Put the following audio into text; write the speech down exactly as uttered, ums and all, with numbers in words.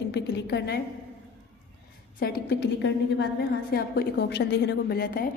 पे क्लिक करना है। सेटिंग पे क्लिक करने के बाद में यहाँ से आपको एक ऑप्शन देखने को मिल जाता है।